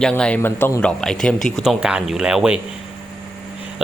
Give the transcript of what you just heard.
ยังไงมันต้อง drop ไอเทมที่กูต้องการอยู่แล้วเว้ย